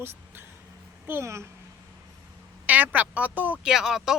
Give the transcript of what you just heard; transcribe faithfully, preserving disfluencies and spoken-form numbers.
ปุ่ม แอร์ปรับออโต้เกียร์ออโต้